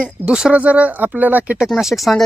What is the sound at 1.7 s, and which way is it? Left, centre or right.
Speech, centre.